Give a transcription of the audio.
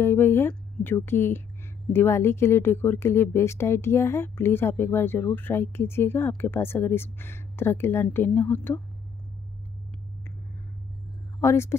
DIY है जो कि दिवाली के लिए डेकोर के लिए बेस्ट आइडिया है। प्लीज़ आप एक बार ज़रूर ट्राई कीजिएगा आपके पास अगर इस तरह के लालटेन हो तो। और इस पर।